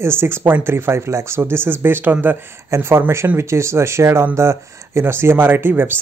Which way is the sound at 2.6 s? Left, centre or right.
Right.